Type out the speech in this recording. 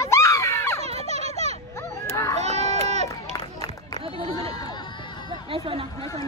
Tengok dia balik. Nice one, nice one.